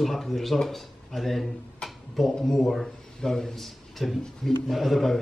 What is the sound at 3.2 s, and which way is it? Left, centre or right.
A man's voice, centre.